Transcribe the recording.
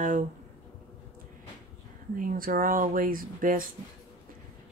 Things are always best.